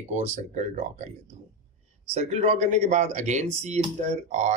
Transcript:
एक और circle draw कर लेता हूँ। सर्कल ड्रॉ करने के बाद अगेन सी इंटर और।